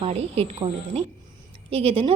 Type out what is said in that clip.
ಮಾಡಿ ಇಟ್ಕೊಂಡಿದ್ದೀನಿ. ಈಗ ಇದನ್ನು.